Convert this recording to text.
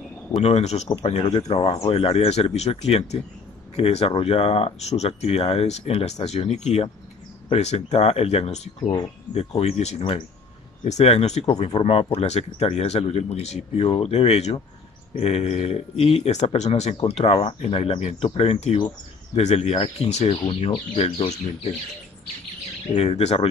Uno de nuestros compañeros de trabajo del área de servicio al cliente, que desarrolla sus actividades en la estación Niquía, presenta el diagnóstico de COVID-19. Este diagnóstico fue informado por la Secretaría de Salud del municipio de Bello y esta persona se encontraba en aislamiento preventivo desde el día 15 de junio del 2020. Desarrolló